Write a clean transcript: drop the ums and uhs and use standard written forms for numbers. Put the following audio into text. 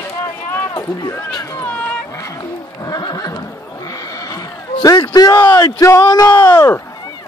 Quiet. 68, Johnner!